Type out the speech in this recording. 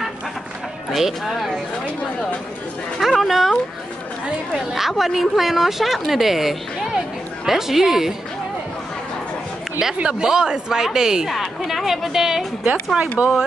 Mate. All right, where you want to go? I don't know. I wasn't even planning on shopping today. Yeah, that's you. That's the boss right there. Can I have a day? That's right, boss.